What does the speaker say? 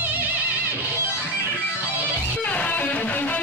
(no speech)